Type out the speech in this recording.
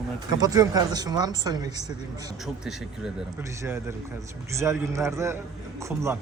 Kapatıyorum kardeşim, var mı söylemek istediğim bir şey? Çok teşekkür ederim. Rica ederim kardeşim. Güzel günlerde kullan.